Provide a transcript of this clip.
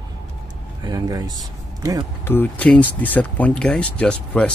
Ayan guys. Ngayon, to change the set point guys, just press.